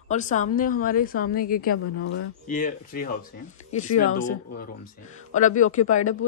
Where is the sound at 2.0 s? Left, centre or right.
Left.